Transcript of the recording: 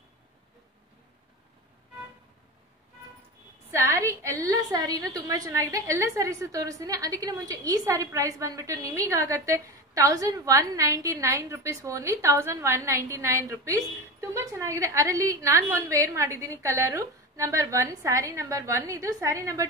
ಸ್ಯಾರಿ ಎಲ್ಲ ಸ್ಯಾರಿನೂ ತುಂಬ ಚೆನ್ನಾಗಿದೆ. ಎಲ್ಲ ಸ್ಯಾರೀಸು ತೋರಿಸ್ತೀನಿ. ಅದಕ್ಕಿಂತ ಮುಂಚೆ ಈ ಸ್ಯಾರಿ ಪ್ರೈಸ್ ಬಂದ್ಬಿಟ್ಟು ನಿಮಗಾಗತ್ತೆ 1199 rupees only, 1199 rupees. ತುಂಬ ಚೆನ್ನಾಗಿದೆ. ಅದರಲ್ಲಿ ನಾನು ಒಂದು ವೇರ್ ಮಾಡಿದ್ದೀನಿ colour number 1, sari number 1 ಇದು. ಸ್ಯಾರಿ ನಂಬರ್